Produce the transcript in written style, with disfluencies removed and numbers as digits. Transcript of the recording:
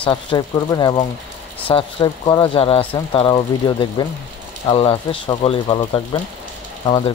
Subscribe করবেন এবং subscribe করা যারা আছেন তারাও ভিডিও দেখবেন। আল্লাহ হাফেজ, সকলেই ভালো থাকবেন। আমাদের।